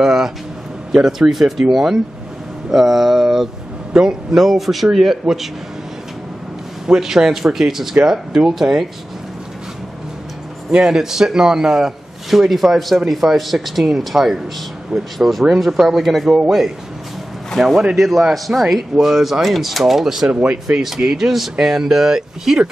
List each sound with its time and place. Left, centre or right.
0.0 s a sound: centre
1.0 s a man's voice: centre
7.0 s a man's voice: centre
10.7 s a man's voice: centre
17.6 s a man's voice: centre